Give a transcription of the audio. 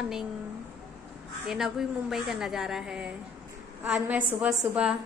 Morning. ये नवी मुंबई का नज़ारा है। आज मैं सुबह सुबह।